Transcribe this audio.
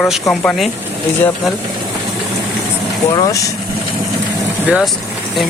পরশ company, এই যে আপনার পরশ। ভিউয়ার্স, এই।